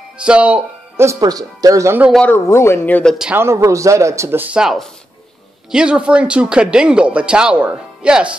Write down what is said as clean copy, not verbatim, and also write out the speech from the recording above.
So, this person, there's underwater ruin near the town of Rosetta to the south. He is referring to Kadingir, the tower. Yes,